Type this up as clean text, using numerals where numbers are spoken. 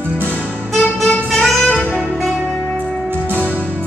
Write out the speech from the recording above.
(no speech)